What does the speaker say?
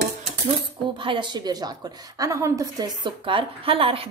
نص كوب، هيدا الشيء بيرجع لكم. أنا هون ضفت السكر، هلا رح.